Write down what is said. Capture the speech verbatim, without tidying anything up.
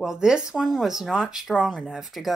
Well, this one was not strong enough to go.